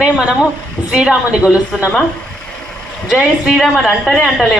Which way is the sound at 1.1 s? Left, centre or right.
Right.